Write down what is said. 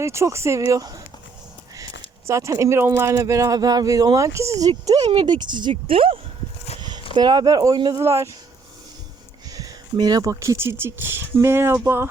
Çok seviyor. Zaten Emir onlarla beraber büyüdü. Onlar küçücüktü, Emir de küçücüktü. Beraber oynadılar. Merhaba keçicik. Merhaba.